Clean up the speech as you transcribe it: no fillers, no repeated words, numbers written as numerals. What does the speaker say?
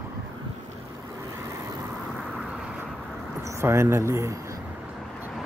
Finally.